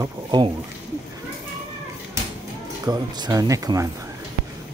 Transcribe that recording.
Oh, got Neckermann.